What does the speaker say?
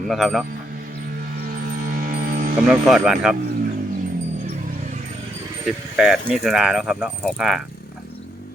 นะครับเนาะ กำหนดคลอดวันครับ 18 มิถุนายนครับเนาะ65